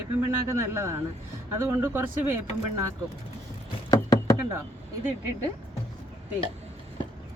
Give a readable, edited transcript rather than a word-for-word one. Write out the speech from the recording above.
വേപ്പിൻ പിണ്ണാക്ക് നല്ലതാണ്. അതുകൊണ്ട് കുറച്ച് വേപ്പിൻ പിണ്ണാക്കും കണ്ടോ ഇതിട്ടിട്ട്.